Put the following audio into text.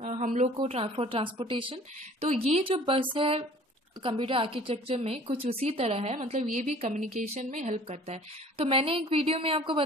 हम लोग को फॉर ट्रांसपोर्टेशन। तो ये जो बस है कंप्यूटर आर्किटेक्चर में कुछ उसी तरह है, मतलब ये भी कम्युनिकेशन में हेल्प करता है। तो मैंने एक वीडियो में आपको